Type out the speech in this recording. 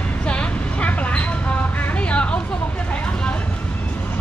ចាឆាបន្លែអូនអានេះអូនសួរបងទៀតប្រហែលអស់ឡើយ។